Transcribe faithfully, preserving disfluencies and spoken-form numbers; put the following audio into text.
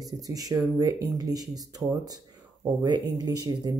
Institution where English is taught or where English is the